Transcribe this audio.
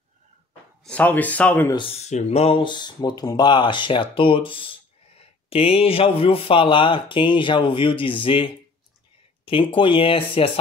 Salve, salve, meus irmãos, Motumbá, axé a todos. Quem já ouviu falar, quem já ouviu dizer, quem conhece essa